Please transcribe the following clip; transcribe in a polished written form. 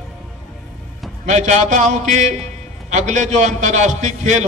मैं चाहता हूं कि अगले जो अंतर्राष्ट्रीय खेल।